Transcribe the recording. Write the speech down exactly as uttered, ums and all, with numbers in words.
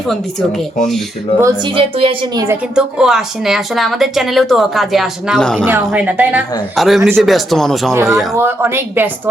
Phone দিছি ওকে, phone দিছিল, বলছি যে তুই এসে নিয়ে যা, কিন্তু ও আসে নাই। আসলে আমাদের চ্যানেলেও তো ও কাজে আসে না, ওকে নেওয়া হয় না, তাই না? আর এমনিতে ব্যস্ত মানুষ আমার ভাইয়া। আর ও অনেক ব্যস্ত।